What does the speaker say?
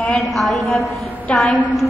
And I have time to.